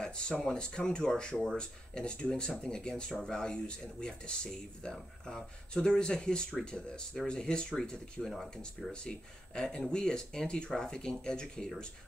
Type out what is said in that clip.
Someone has come to our shores and is doing something against our values and we have to save them. So there is a history to this. There is a history to the QAnon conspiracy, and we as anti-trafficking educators,